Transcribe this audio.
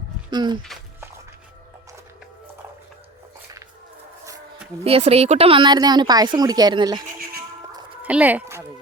ഈ ശ്രീകുട്ടൻ വന്നായിരുന്നേ അവന് പായസം കുടിക്കായിരുന്നല്ലേ, അല്ലേ?